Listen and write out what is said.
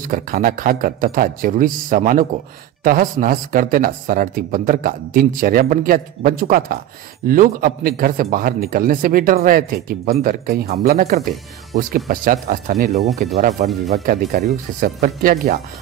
कर खाना खाकर तथा जरूरी सामानों को तहस नहस कर देना शरारती बंदर का दिनचर्या बन चुका था। लोग अपने घर से बाहर निकलने से भी डर रहे थे कि बंदर कहीं हमला न कर दे। उसके पश्चात स्थानीय लोगों के द्वारा वन विभाग के अधिकारियों से संपर्क किया गया।